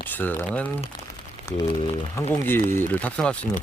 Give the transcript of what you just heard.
주차장은 그 항공기를 탑승할 수 있는.